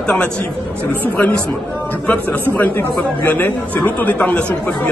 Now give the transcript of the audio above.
Alternative, c'est le souverainisme du peuple, c'est la souveraineté du peuple guyanais, c'est l'autodétermination du peuple guyanais.